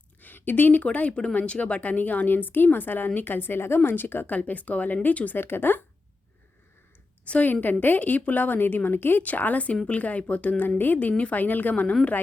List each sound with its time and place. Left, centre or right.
0.2 s a woman's voice: left
5.4 s a woman's voice: left
7.3 s a woman's voice: left